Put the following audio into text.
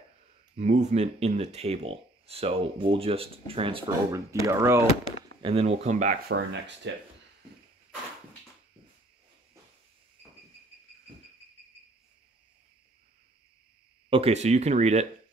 movement in the table. So we'll just transfer over the DRO and then we'll come back for our next tip. Okay, so you can read it.